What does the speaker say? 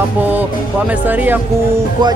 Hapo wamesalia kwa.